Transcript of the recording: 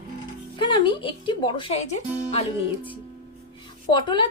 এখানে আমি একটি বড় সাইজের আলু নিয়েছি। পটল।